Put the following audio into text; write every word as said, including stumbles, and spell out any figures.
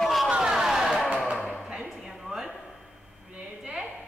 Counting, everyone. Ready?